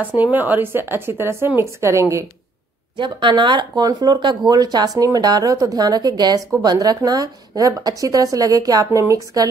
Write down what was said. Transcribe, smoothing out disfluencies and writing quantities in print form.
चाशनी में और इसे अच्छी तरह से मिक्स करेंगे। जब अनार कॉर्नफ्लोर का घोल चाशनी में डाल रहे हो तो ध्यान रखें गैस को बंद रखना है। जब अच्छी तरह से लगे कि आपने मिक्स कर